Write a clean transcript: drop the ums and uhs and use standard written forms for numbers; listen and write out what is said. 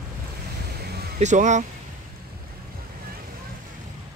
Đi xuống không?